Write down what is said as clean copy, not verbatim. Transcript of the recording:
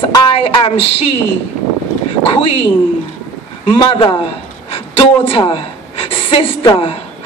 I am she, queen, mother, daughter, sister,